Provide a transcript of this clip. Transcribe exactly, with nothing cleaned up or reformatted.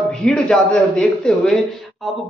भीड़ ज़्यादा देखते हुए अब।